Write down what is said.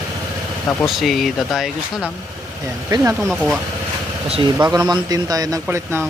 Tapos i-diagnose na lang. Ayan, pwede na itong makuha. Kasi bago naman din tayo nagpalit ng